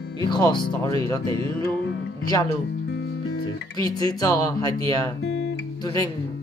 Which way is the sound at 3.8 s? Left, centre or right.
Centre.